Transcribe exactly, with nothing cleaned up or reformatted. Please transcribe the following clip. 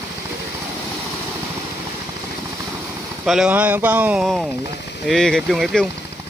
Kalau hai apa? Eh, kepung kepung.